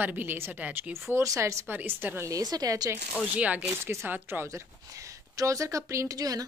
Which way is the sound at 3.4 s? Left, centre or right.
Centre.